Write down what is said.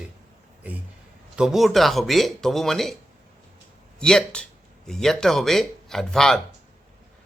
এই তবুওটা হবে, তবু মানে ইয়েট, এই ইয়েটটা হবে অ্যাডভার্ব।